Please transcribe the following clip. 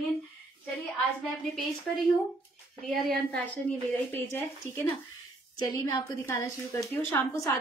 चलिए आज मैं अपने पेज पर ही हूँ, रिया रियान फैशन, ये मेरा ही पेज है, ठीक है ना। चलिए मैं आपको दिखाना शुरू करती हूँ। शाम को 7।